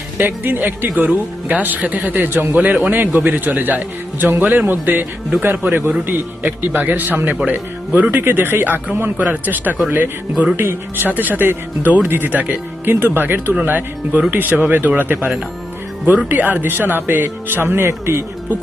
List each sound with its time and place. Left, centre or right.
0.2 s a man's voice: right
2.6 s a man's voice: right